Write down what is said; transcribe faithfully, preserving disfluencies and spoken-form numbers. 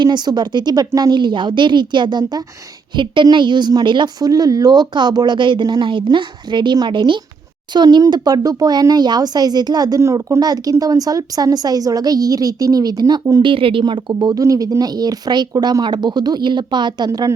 Crispiness ಬರ್ತೈತಿ. But ನಾನು ಇಲ್ಲಿ ಯಾವುದೇ ರೀತಿಯಾದಂಥ ಹಿಟ್ಟನ್ನು ಯೂಸ್ ಮಾಡಿಲ್ಲ. Full low carb ಒಳಗೆ ಇದನ್ನು ನಾ ಇದನ್ನು ರೆಡಿ ಮಾಡೇನಿ. ಸೊ ನಿಮ್ದು ಪಡ್ಡು ಪೋಯನ ಯಾವ ಸೈಜ್ ಐತಲ್ಲ ಅದನ್ನು ನೋಡ್ಕೊಂಡು ಅದಕ್ಕಿಂತ ಒಂದು ಸ್ವಲ್ಪ ಸಣ್ಣ ಸೈಜ್ ಒಳಗೆ ಈ ರೀತಿ ನೀವು ಇದನ್ನು ಉಂಡೆ ರೆಡಿ ಮಾಡ್ಕೋಬೋದು. ನೀವು ಇದನ್ನು ಏರ್ ಫ್ರೈ ಕೂಡ ಮಾಡಬಹುದು. ಇಲ್ಲಪ್ಪ ಅಂತಂದ್ರೆ.